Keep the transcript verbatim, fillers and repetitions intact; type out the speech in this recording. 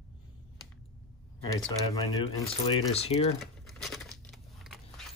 All right, so I have my new insulators here.